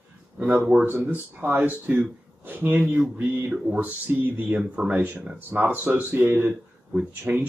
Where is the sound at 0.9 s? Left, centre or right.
Right.